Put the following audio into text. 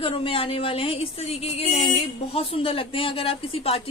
घरों में आने वाले हैं। इस तरीके के लहंगे बहुत सुंदर लगते हैं। अगर आप किसी पार्टी